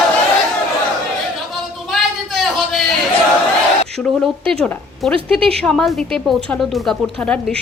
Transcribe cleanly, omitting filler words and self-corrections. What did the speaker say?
জবাব তোমায় দিতে হবে। শুরু হলো উত্তেজনা। পরিস্থিতি সামাল দিতে পৌঁছালো দুর্গাপুর থানার।